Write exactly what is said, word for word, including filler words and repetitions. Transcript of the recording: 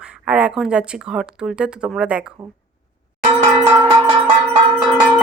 আর এখন যাচ্ছি ঘট তুলতে, তো তোমরা দেখো।